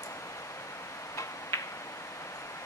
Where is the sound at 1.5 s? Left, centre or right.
Left.